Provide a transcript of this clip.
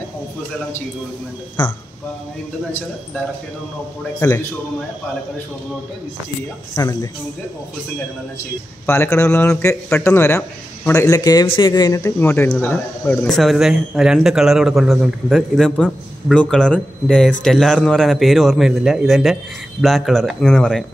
Offers എല്ലാം ചെയ്തു കൊടുക്കുന്നുണ്ട്. അപ്പോൾ അങ്ങനെ ഉണ്ടെന്ന് വെച്ചാൽ ഡയറക്റ്റ് ആയിട്ട് നമ്മുടെ ഓപ്പോയുടെ എക്സ്ക്ലൂസീവ് ഷോറൂമായ പാലക്കാട് ഷോറൂമിലോട്ട് വിസിറ്റ് ചെയ്യുക. ആണല്ലേ? നമുക്ക് ഓഫേഴ്സും കാര്യങ്ങളെല്ലാം ചെയ്യും. പാലക്കാടുള്ളവർക്ക് പെട്ടെന്ന് വരാം. നമ്മുടെ ഇല്ല KFC ഒക്കെ കഴിഞ്ഞിട്ട് ഇങ്ങോട്ട് വരുന്നത് അവരുടെ രണ്ട് കളർ ഇവിടെ കൊണ്ടുവന്നിട്ടുണ്ട്. ഇതിപ്പോൾ ബ്ലൂ കളർ, എന്റെ സ്റ്റെല്ലാർ എന്ന് പറയുന്ന പേര് ഓർമ്മ വരുന്നില്ല. ഇതെന്റെ ബ്ലാക്ക് കളർ ഇങ്ങനെ പറയാം.